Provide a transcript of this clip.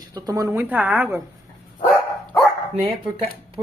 Tô tomando muita água, né? Por